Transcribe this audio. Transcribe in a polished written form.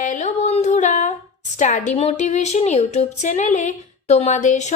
Hello বন্ধুরা, study motivation YouTube চ্যানেলে তোমাদের।